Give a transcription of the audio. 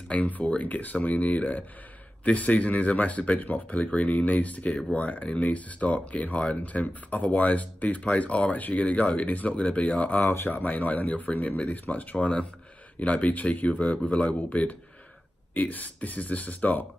Aim for it and get somewhere near there. This season is a massive benchmark for Pellegrini. He needs to get it right and he needs to start getting higher than 10th. Otherwise, these players are actually going to go, and it's not going to be, oh, shut up, Man United, only offering him this much, trying to, you know, be cheeky with a low ball bid. This is just the start.